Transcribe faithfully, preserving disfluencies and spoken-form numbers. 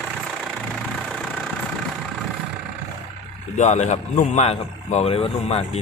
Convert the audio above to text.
สุดยอดเลยครับนุ่มมากครับบอกเลยว่านุ่มมากดี